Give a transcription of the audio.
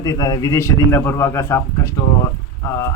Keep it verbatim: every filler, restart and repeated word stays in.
ವಿದೇಶದಿಂದ ಬರುವಾಗ ಸಾಕಷ್ಟು.